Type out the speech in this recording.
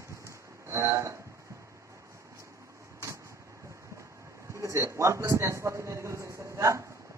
ঠিক আছে, 1 plus tan square theta equal sec square theta.